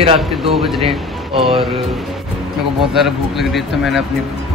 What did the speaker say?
रात के 2 बज रहे हैं और मेरे को बहुत ज़्यादा भूख लग रही है, तो मैंने अपनी।